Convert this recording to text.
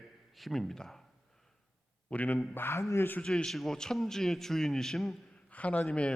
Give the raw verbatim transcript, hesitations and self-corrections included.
힘입니다. 우리는 만유의 주재이시고 천지의 주인이신 하나님의